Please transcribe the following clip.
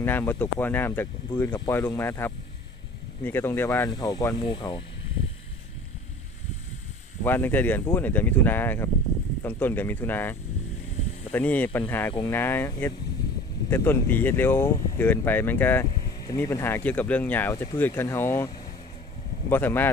น้ำบ่ตก เพราะว่าน้ำจากผู้อื่นเขาปล่อยลงมาทับ นี่ก็ต้องได้หว่านข้าวก่อนหมู่เขา หว่านตั้งแต่เดือนพู้นน่ะ เดือนมิถุนาครับ ต้นๆ เดือนมิถุนา แต่นี่ปัญหาของนาเฮ็ดแต่ต้นปีเฮ็ดเร็วเกินไป มันก็จะมีปัญหาเกี่ยวกับเรื่องหญ้าวัชพืช คันเฮาบ่สามารถ